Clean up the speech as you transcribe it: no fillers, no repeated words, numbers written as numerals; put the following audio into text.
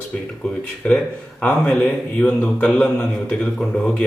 ವೀಕ್ಷಕರೇ. ಆಮೇಲೆ ಈ ಒಂದು ಕಲ್ಲನ್ನು ನೀವು ತೆಗೆದುಕೊಂಡು ಹೋಗಿ.